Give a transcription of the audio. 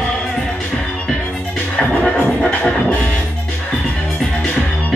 (no speech)